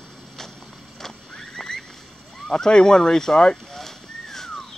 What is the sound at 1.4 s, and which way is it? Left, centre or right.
Rodents, centre.